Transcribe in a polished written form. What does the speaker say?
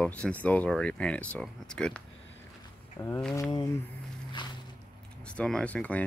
Since those are already painted, so that's good. Still nice and clean.